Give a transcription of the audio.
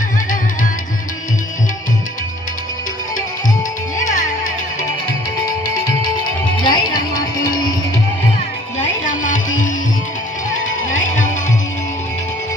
Jay Ramapir, Jay Ramapir, Jay Ramapir.